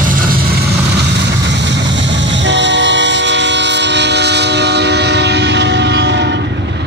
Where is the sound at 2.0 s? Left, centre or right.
Right.